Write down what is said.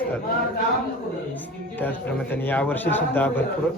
त्याचप्रमाणे त्यांनी यावर्षीसुद्धा भरपूर.